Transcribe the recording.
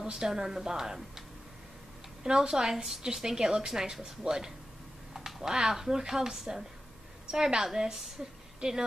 Cobblestone on the bottom. And also I just think it looks nice with wood. Wow, more cobblestone. Sorry about this. Didn't know.